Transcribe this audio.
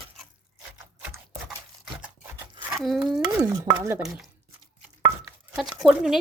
หอมเลยบัดนี้ ถ้าคนอยู่ใน